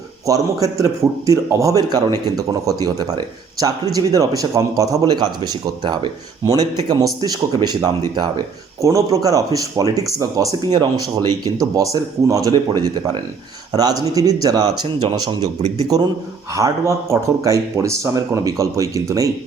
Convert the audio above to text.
কর্মক্ষেত্রে ফুর্তির অভাবের কারণে কিন্তু কোনো ক্ষতি হতে পারে। চাকরিজীবীদের অফিসে কম কথা বলে কাজ বেশি করতে হবে। মনের থেকে মস্তিষ্ককে বেশি দাম দিতে হবে। কোনো প্রকার অফিস পলিটিক্স বা গসিপিংয়ের অংশ হলেই কিন্তু বসের কুনজরে পড়ে যেতে পারেন। রাজনীতিবিদ যারা আছেন, জনসংযোগ বৃদ্ধি করুন। হার্ডওয়ার্ক, কঠোর কায়িক পরিশ্রমের কোনো বিকল্পই কিন্তু নেই।